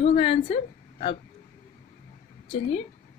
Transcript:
होगा आंसर। अब चलिए।